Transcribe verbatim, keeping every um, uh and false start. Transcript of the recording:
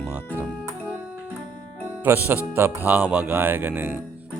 മാത്രം. പ്രശസ്ത ഭാവഗായകന്.